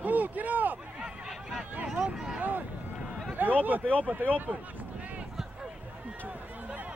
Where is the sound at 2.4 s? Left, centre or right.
Right.